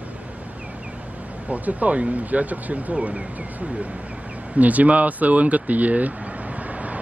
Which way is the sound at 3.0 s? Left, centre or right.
Right.